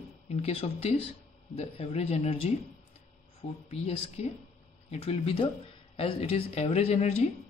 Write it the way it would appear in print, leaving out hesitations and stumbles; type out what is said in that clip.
In case of this, the average energy for PSK, it will be the, as it is average energy,